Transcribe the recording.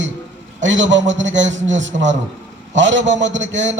ఐదో బహుమతిని కైవసం చేసుకున్నారు. ఆరో బహుమతిని కేఎన్.